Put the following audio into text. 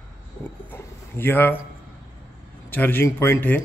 यह charging point है।